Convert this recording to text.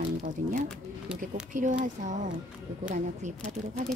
이거든요. 이게 꼭 필요해서 요걸 하나 구입하도록 하겠습니다.